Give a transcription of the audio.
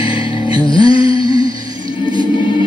And laugh.